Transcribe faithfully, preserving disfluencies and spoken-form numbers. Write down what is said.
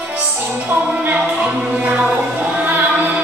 禪風瓊樓。